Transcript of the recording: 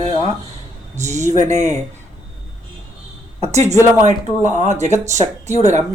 ആ ജീവനെ, അത്യുജ്വലമായിട്ടുള്ള ആ ജഗത് ശക്തിയുടെ ഒരു